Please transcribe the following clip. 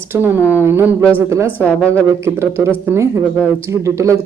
ನಾನು ಇನ್ನೊಂದು blouse ಐತಿಲ್ಲ, so ಆವಾಗ ಬೇಕಿದ್ರೆ ತೋರಿಸ್ತೀನಿ. ಇವಾಗ ಆ್ಯಕ್ಚುಲಿ ಡೀಟೇಲಾಗಿ.